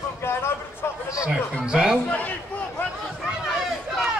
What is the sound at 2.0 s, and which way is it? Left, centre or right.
Speech, left.